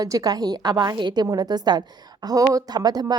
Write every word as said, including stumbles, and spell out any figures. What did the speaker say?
जे काही आबा आहे ते म्हणत असतात, अहो थांबा थांबा.